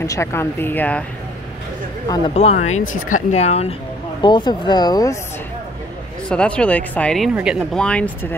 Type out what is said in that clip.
And check on the blinds. He's cutting down both of those. So that's really exciting. We're getting the blinds today.